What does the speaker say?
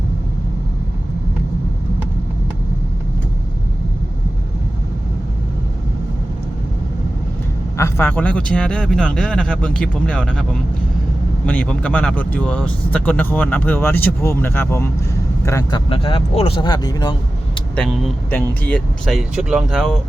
อ่ะฝากกดไลค์กดแชร์เด้อพี่น้องเด้อนะครับเบิ่งคลิปผมแล้วนะครับผม มื่อนี้ผมก็มารับรถอยู่สกลนครอำเภอวาริชภูมินะครับผมกำลังกลับนะครับ โอ้รถสภาพดีพี่น้อง แต่งที่ใส่ชุดรองเท้า